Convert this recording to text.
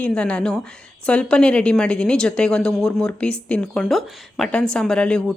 ನಾನು ಸ್ವಲ್ಪನೇ ರೆಡಿ ಮಾಡಿದ್ದೀನಿ. ಜೊತೆಗೊಂದು 3-3 ಪೀಸ್ ತಿನ್ಕೊಂಡು ಮಟನ್ ಸಾಂಬಾರಲ್ಲಿ.